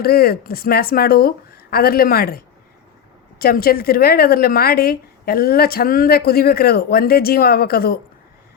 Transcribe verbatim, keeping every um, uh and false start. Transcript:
ರೀ ಸ್ಮ್ಯಾಸ್ ಮಾಡು, ಅದರಲ್ಲೇ ಮಾಡಿರಿ. ಚಮ್ಚಲ್ಲಿ ತಿರ್ವ್ಯಾಡಿ ಅದರಲ್ಲೇ ಮಾಡಿ ಎಲ್ಲ ಚಂದ ಕುದಿಬೇಕ್ರಿ ಅದು, ಒಂದೇ ಜೀವ ಆಗ್ಬೇಕದು.